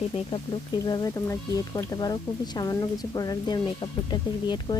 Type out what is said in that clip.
Makeup look কীভাবে তোমরা create করতে পারো। খুবই সামান্য কিছু প্রোডাক্ট দিয়ে মেকআপ লুকটাকে ক্রিয়েট করে।